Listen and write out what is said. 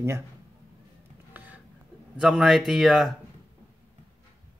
Nha. Dòng này thì.